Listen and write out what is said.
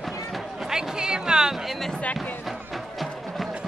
I came in the second.